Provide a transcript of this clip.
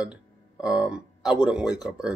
I wouldn't wake up early.